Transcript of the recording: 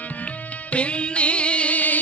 பின்னே.